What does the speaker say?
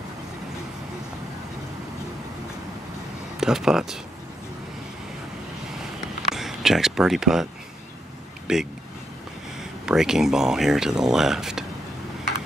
Tough putts. Jack's birdie putt. Big breaking ball here to the left.